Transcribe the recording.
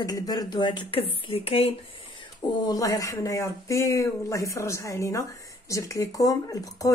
هاد البرد وهاد الكز اللي كاين، والله يرحمنا يا ربي والله يفرجها علينا. جبت لكم البقول.